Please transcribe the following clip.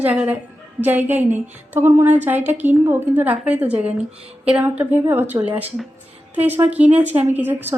জায়গাই নেই। তখন মনে হয় জায়গাটা কিনবো, কিন্তু রাখারই তো জায়গা নেই, এরকম একটা ভেবে আবার চলে আসি। তো এই সময় কিনেছি আমি কিছু।